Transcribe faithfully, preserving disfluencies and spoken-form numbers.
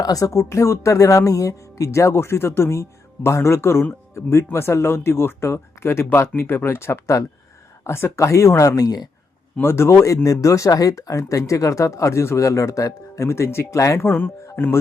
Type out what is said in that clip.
असं कुठलंही उत्तर देणार नाही आहे की ज्या गोष्टीचं तुम्ही भांडवल करून मीठ मसाला लावून ती गोष्ट किंवा ती बातमी पेपरात छापताल, असं काहीही होणार नाही आहे. मधुभाऊ एक निर्दोष आहेत आणि त्यांच्याकरता अर्जुन सुभेदार लढत आहेत आणि मी त्यांचे क्लायंट म्हणून आणि.